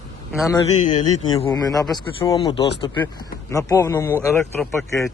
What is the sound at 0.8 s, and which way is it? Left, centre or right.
A man's voice, centre.